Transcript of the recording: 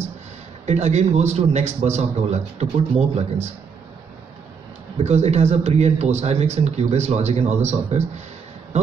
It again goes to next bus of Dholak to put more plugins, because it has a pre and post. I mix in Cubase, Logic and all the softwares. Now